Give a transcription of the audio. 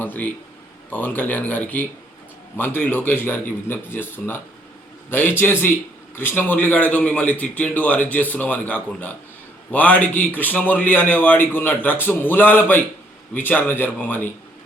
మంత్రి పవన్ కళ్యాణ్ గారికి, మంత్రి లోకేష్ గారికి విజ్ఞప్తి చేస్తున్నా, దయచేసి కృష్ణమురళి గాడేదో మిమ్మల్ని తిట్టిండు అరెస్ట్ చేస్తున్నాం అని కాకుండా వాడికి కృష్ణమురళి అనే వాడికి ఉన్న డ్రగ్స్ మూలాలపై విచారణ జరపమని.